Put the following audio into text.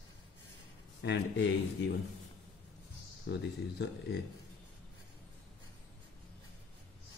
And A is given. So this is the A.